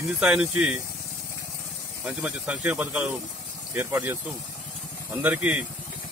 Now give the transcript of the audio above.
కింది స్థాయి నుంచి మంచి మంచి సంక్షేమ పథకాలు ఏర్పాటు చేస్తూ అందరికీ.